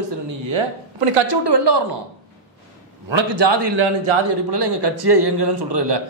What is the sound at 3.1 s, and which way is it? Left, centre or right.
A man's voice, right.